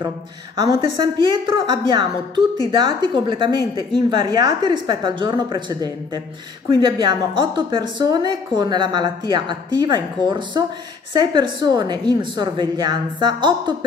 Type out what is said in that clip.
A Monte San Pietro abbiamo tutti i dati completamente invariati rispetto al giorno precedente, quindi abbiamo 8 persone con la malattia attiva in corso, 6 persone in sorveglianza, 8